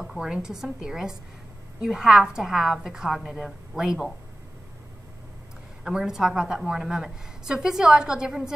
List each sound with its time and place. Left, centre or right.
0.2 s a woman's voice: centre
5.9 s a woman's voice: centre